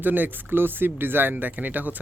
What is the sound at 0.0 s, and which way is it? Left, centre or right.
Speech, right.